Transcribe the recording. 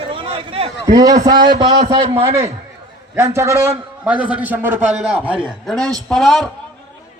PSI Balasaheb Mane यांच्याकडून माझ्यासाठी 100 रुपये आलेला आभारी आहे. गणेश पवार.